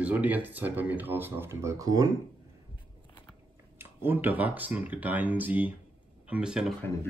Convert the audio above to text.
Sowieso die ganze Zeit bei mir draußen auf dem Balkon. Und da wachsen und gedeihen sie. Haben bisher noch keine